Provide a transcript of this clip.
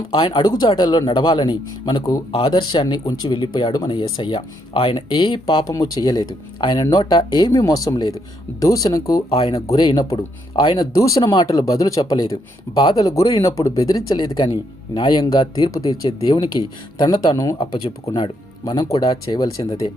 ఆయన అడుగుజాడల్లో నడవాలని మనకు ఆదర్శాన్ని ఉంచి వెళ్ళిపోయాడు మన యేసయ్య. ఆయన ఏ పాపము చేయలేదు. ఆయన నోట ఏమీ మోసం లేదు. దూషణకు ఆయన గురైనప్పుడు ఆయన దూషణ మాటలు బదులు చెప్పలేదు. బాధలు గురైనప్పుడు బెదిరించలేదు. కానీ న్యాయంగా తీర్పు తీర్చే దేవునికి తన తాను అప్పచెప్పుకున్నాడు. మనం కూడా చేయవలసిందదే.